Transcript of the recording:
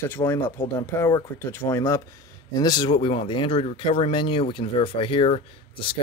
Touch volume up, hold down power, quick touch volume up. And this is what we want, the Android recovery menu. We can verify here. The